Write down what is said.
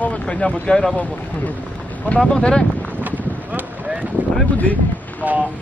Wis ben nyambut gawe ora apa-apa. Kon rampung dereng? Tapi pundi?